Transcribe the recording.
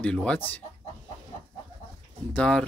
Diluați, dar